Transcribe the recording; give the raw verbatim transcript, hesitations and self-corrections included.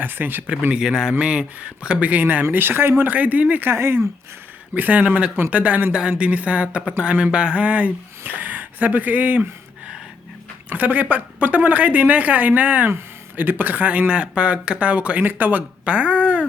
Asin, syempre binigyan namin. Pagkabigay namin, eh siya, kain muna kayo din eh, kain. May isa na naman nagpunta, daan ng daan din eh sa tapat ng aming bahay. Sabi ko eh, sabi ko, eh, pa- punta muna kayo din eh, kain na. Eh di pagkakain na, pagkatawag ko, eh nagtawag pa.